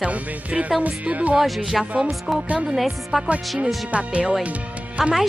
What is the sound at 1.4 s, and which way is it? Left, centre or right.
Speech, centre.